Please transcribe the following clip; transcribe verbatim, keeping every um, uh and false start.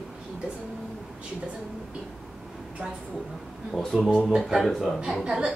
He doesn't, she doesn't eat dry food, no. Oh, so no no The- pellets ah. No. Pe- pellet.